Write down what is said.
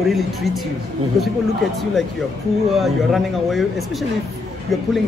Really treat you, because people look at you like you're poor, you're running away, especially if you're pulling.